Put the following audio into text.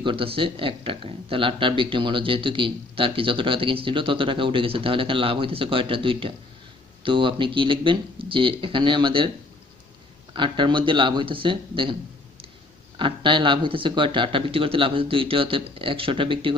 করতেছে 1 টাকায়। তাহলে 8টার বিক্রি মূল্য যেহেতু কি তার কি যত টাকা থেকে কিনছিল তত টাকা উঠে গেছে, তাহলে এখানে লাভ হইতেছে কয়টা? দুইটা। তো আপনি কি লিখবেন যে এখানে আমাদের 8টার মধ্যে লাভ হইতেছে, দেখেন 8টায় লাভ হইতেছে কয়টা? 8টা বিক্রি করতে লাভ হইতেছে দুইটা, অতএব 100টা বিক্রি।